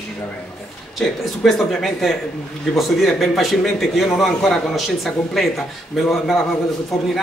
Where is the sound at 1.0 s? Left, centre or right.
Centre.